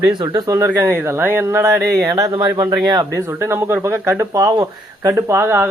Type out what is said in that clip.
அப்படின்னு சொல்லிட்டு சொல்லிருக்காங்க. இதெல்லாம் என்னடா டே, ஏன்டா இந்த மாதிரி பண்றீங்க அப்படின்னு சொல்லிட்டு நமக்கு ஒரு பக்கம் கடுப்பாகும். கடுப்பாக ஆக.